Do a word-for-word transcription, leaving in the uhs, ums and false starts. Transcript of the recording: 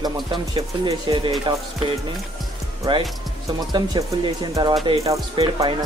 ఇట్లా మొత్తం షఫుల్ చేసేది ఎయిట్ ఆఫ్ స్పేడ్ని, రైట్? సో మొత్తం షఫుల్ చేసిన తర్వాత eight of spade పైన.